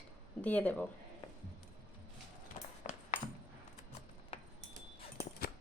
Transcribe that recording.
দিয়ে দেব।